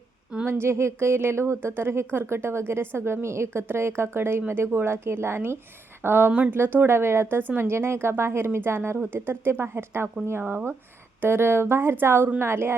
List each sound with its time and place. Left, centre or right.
0.4 s a woman's voice: right